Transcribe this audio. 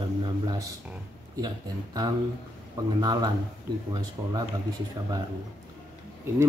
2016 ya, tentang pengenalan lingkungan sekolah bagi siswa baru. Ini.